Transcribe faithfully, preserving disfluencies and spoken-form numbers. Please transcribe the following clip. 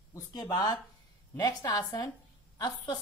उसके बाद नेक्स्ट आसन अश्व।